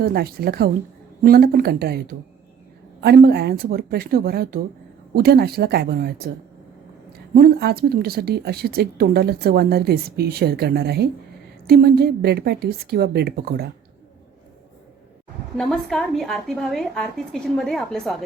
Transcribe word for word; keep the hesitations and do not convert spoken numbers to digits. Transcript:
नाश्त्याला खाऊन मुलांना पण कंटाळा येतो आणि मग आयांसमोर प्रश्न उभा राहतो, उद्या नाश्त्याला काय बनवायचं? म्हणून आज मी तुमच्यासाठी अशीच एक तोंडाला चव आणणारी रेसिपी शेअर करणार आहे. ती म्हणजे ब्रेड पॅटीस किंवा ब्रेड पकोडा. नमस्कार, मी आरती भावे, आरतीज किचनमध्ये आपलं स्वागत.